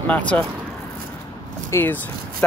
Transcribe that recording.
Matter is.